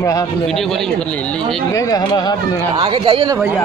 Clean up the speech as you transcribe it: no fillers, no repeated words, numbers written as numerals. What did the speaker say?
Video calling कर ली। नहीं, हमारा हाथ में। आगे जाइए ना भैया।